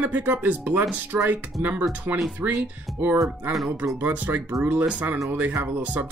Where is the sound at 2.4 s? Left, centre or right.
Right.